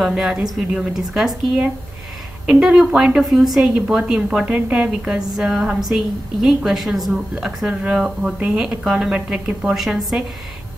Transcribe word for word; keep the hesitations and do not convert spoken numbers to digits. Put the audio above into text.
हमने आज इस वीडियो में डिस्कस की है। Interview point of view से ये बहुत ही इंपॉर्टेंट है, because हमसे यही क्वेश्चंस अक्सर होते हैं इकोनोमेट्रिक के पोर्शन से।